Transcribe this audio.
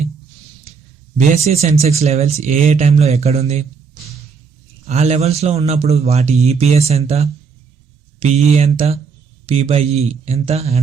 BSE Sensex levels ఏ ఏ టైంలో ఎక్కడుంది, ఆ లెవెల్స్లో ఉన్నప్పుడు వాటి ఈపీఎస్ ఎంత, పిఈ ఎంత, P/E ఎంత.